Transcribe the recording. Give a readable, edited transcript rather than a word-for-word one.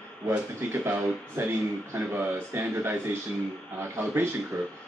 was to think about setting kind of a standardization calibration curve.